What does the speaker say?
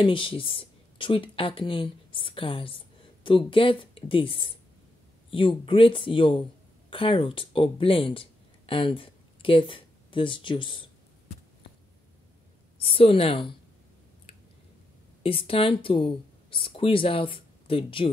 Blemishes, treat acne scars. To get this, you grate your carrot or blend and get this juice. So now it's time to squeeze out the juice.